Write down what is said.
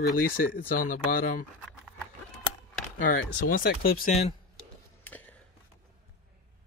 Release it, it's on the bottom. Alright, so once that clips in,